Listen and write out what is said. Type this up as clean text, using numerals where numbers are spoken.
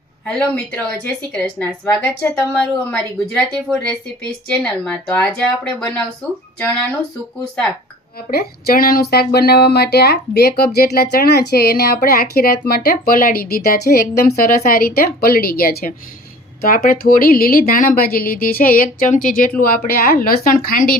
Hello મિત્રો, જય શ્રી કૃષ્ણ. સ્વાગત છે તમારું અમારી ગુજરાતી ફૂડ રેસિપીસ ચેનલમાં. તો આજે આપણે બનાવશું ચણાનું સૂકું શાક. આપણે ચણાનું શાક બનાવવા માટે આ 2 કપ જેટલા ચણા છે એને આપણે આખી રાત માટે પલાળી દીધા છે. એકદમ સરસ આ રીતે પલળી ગયા છે. તો આપણે થોડી લીલી ધાણા ભાજી લીધી છે, 1 ચમચી જેટલું આપણે આ લસણ ખાંડી.